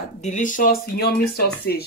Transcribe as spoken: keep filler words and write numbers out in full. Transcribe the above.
Delicious, yummy sausage.